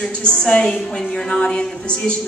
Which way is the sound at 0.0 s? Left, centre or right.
Left.